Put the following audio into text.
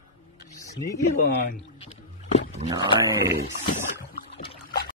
Sneaky line. Nice.